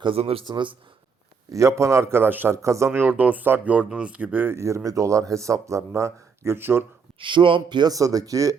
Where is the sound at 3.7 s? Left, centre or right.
Centre.